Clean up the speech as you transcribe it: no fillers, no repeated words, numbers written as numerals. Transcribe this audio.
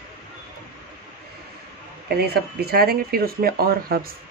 पहले ये सब बिछा देंगे, फिर उसमें और हर्ब्स।